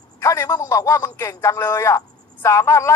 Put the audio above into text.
ถ้าในเมื่อมึงบอกว่ามึงเก่งจังเลยอ่ะ สามารถไล่